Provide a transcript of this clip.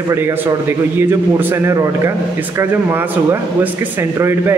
पड़ेगा शॉर्ट। देखो ये जो पोर्शन है रॉड का, इसका जो मास होगा वो इसके सेंट्रोइड पे।